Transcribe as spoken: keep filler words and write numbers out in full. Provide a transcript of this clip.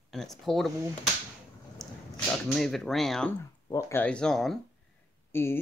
And it's portable, so I can move it around. What goes on is